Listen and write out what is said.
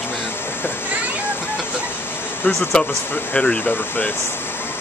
Man. Who's the toughest hitter you've ever faced?